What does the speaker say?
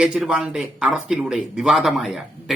കേജ്രിവാളിന്റെ അറസ്റ്റിലൂടെ വിവാദമായ.